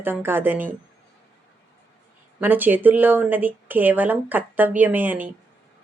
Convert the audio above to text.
కాదని, మన చేతుల్లో ఉన్నది కేవలం కర్తవ్యమే అని.